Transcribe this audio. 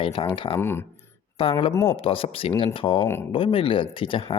ทางธรรม ต่างละโมบต่อทรัพย์สินเงินทอง โดยไม่เลือกที่จะหา